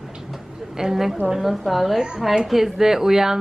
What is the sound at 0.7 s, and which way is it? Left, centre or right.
Speech, centre.